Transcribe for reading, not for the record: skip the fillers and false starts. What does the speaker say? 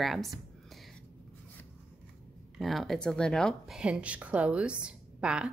Grabs. Now it's a little pinch closed box.